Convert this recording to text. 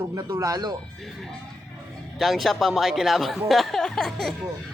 Na to lalo. Junk shop ang makikinabang. Opo.